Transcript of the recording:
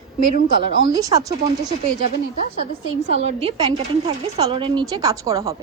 Maroon colour, only 750-এ পেয়ে যাবেন এটা। সাথে সেম সালোয়ার দিয়ে প্যান্ট কাটিং থাকবে, সালোয়ারের নিচে কাজ করা হবে।